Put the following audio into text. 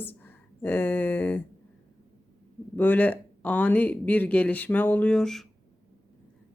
Böyle ani bir gelişme oluyor.